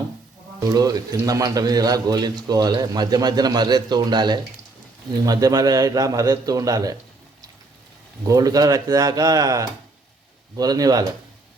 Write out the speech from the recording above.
ఇప్పుడు చిన్న మంట మీద ఇలా గోలించుకోవాలి. మధ్య మధ్యన మర్రెత్తూ ఉండాలి. ఈ మధ్య మధ్య ఇలా మర్రెత్తూ ఉండాలి. గోల్డ్ కలర్ వచ్చేదాకా గోలనివ్వాలి.